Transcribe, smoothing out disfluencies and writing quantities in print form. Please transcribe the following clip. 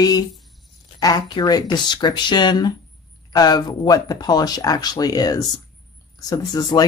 Accurate description of what the polish actually is. So this is